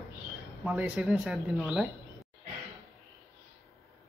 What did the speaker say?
मलाई यसरी नै साथ दिनु होला।